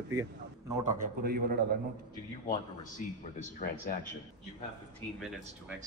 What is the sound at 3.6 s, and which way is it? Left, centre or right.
Speech, left.